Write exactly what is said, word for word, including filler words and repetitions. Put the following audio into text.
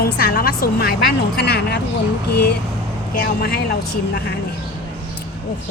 ของสารวัตรสมหมายบ้านหนองขนาดนะคะทุกคนเมื่อกี้แกเอามาให้เราชิมนะคะเนี่ย โอ้โห